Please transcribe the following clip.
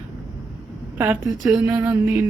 പ്രാർത്ഥിച്ചതിന് നന്ദിയുണ്ട്.